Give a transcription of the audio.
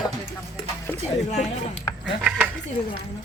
มันสิถือลายแล้วป่ะ มันสิถือลายเนาะ